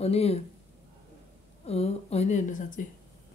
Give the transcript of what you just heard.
अनि होइन, हेर्नु साँच्चै।